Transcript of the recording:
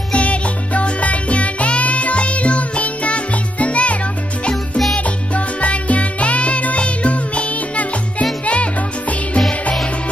Lucerito mañanero ilumina mi sendero. El lucerito mañanero ilumina mi sendero. Si me ven.